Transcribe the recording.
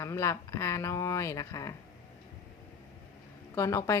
ำหรับฮานอยนะคะ ก่อนออกไป